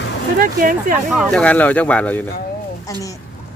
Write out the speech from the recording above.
คือถ้าแกงเสียบ จักอันเราจักบาทเราอยู่นะ อันนี้